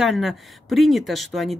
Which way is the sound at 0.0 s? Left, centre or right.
Centre.